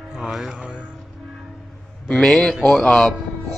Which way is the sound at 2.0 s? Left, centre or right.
Centre.